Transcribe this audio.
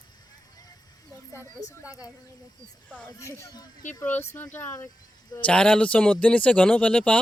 চারপাশে তাকায় মানে কিছু পাওয়া যায়। কি প্রশ্নটা আরেকবার? চার আলু মধ্যে নিচে ঘন পেলে পাও।